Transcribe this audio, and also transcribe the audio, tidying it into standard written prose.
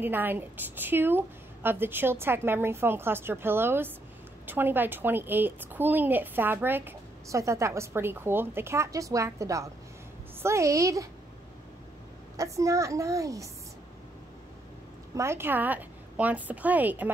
99, two of the Chilltech memory foam cluster pillows, 20 by 28. It's cooling knit fabric, so I thought that was pretty cool. The cat just whacked the dog. Slade, that's not nice. My cat wants to play, and my